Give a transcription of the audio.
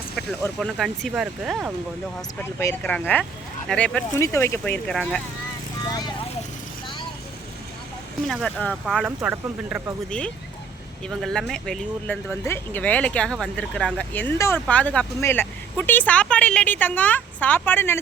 Hospital ஒரு பொண்ணு கன்சீவாக இருக்குது. அவங்க வந்து ஹாஸ்பிட்டல் போயிருக்கிறாங்க. நிறைய பேர் துணி துவைக்க போயிருக்கிறாங்க. நகர் பாலம் தொடப்பம் பின்ற பகுதி. இவங்க எல்லாமே வெளியூர்லேருந்து வந்து இங்கே வேலைக்காக வந்திருக்கிறாங்க. எந்த ஒரு பாதுகாப்புமே இல்லை. குட்டி சாப்பாடு இல்லடி தங்கம், சாப்பாடு.